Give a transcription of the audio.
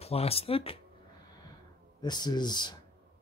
Plastic. This is